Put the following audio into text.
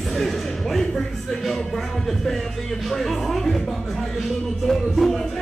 Why you bring this nigga around your family and friends? You about to have your little daughter doing.